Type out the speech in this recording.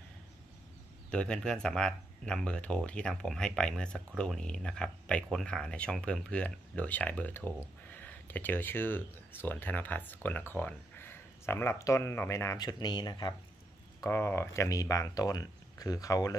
โดยเพื่อนๆสามารถนำเบอร์โทรที่ทางผมให้ไปเมื่อสักครู่นี้นะครับ ไปค้นหาในช่องเพิ่มเพื่อน โดยใช้เบอร์โทร จะเจอชื่อสวนธนพัฒน์สกลนคร สำหรับต้นหน่อไม้น้ำชุดนี้นะครับ ก็จะมีบางต้นคือเขา